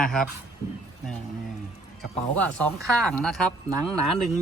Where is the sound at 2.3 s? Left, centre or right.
Centre.